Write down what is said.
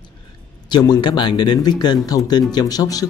Chào mừng các bạn đã đến với kênh thông tin chăm sóc sức.